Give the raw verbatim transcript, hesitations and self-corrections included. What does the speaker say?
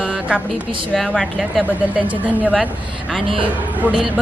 कापडी पिशव्या वाटल्या, त्याबद्दल त्यांचे धन्यवाद आणि पुढील.